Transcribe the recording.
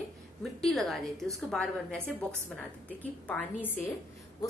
मिट्टी लगा देते, उसको बार बार में ऐसे बॉक्स बना देते कि पानी से वो।